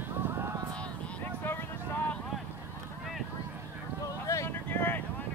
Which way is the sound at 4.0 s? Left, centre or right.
Left.